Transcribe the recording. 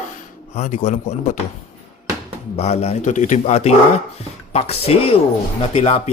Ah, di ko alam kung ano ba to. Bahala nito. Ito yung ating paksiw na tilapia.